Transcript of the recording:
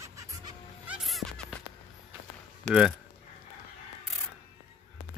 Đây.